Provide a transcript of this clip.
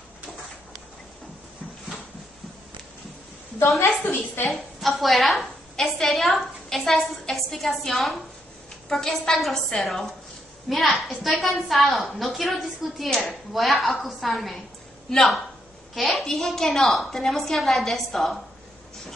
¿Dónde estuviste? Afuera. ¿En serio? ¿Esa es tu explicación? ¿Por qué es tan grosero? Mira, estoy cansado. No quiero discutir. Voy a acostarme. No. ¿Qué? Dije que no. Tenemos que hablar de esto.